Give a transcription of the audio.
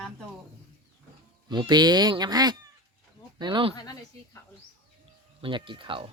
ามโต หมูปิ้งยังไง นั่งลง ให้มันได้สีขาวนะ มันอยากกินเขาว